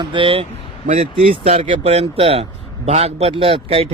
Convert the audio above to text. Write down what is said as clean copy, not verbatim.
म्हणजे 30 तारखेपर्यंत भाग बदलत काही.